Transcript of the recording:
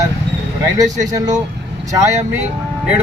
Railway స్టేషన్లో ఛాయ్ అమ్మి నేడు.